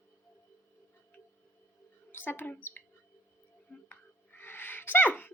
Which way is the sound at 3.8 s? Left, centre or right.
Left.